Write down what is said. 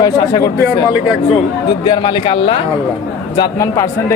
আশা করতেছে। দেওয়ার মালিক একজন, দুধ দেওয়ার মালিক আল্লাহ। আল্লাহ। জাতমান পার্সেন্ট।